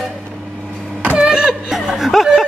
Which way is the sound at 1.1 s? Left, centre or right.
Centre.